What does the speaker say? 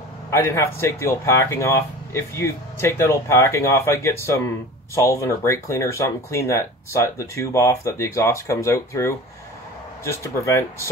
I didn't have to take the old packing off. If you take that old packing off, I get some solvent or brake cleaner or something, clean that side, the tube off that the exhaust comes out through, just to prevent.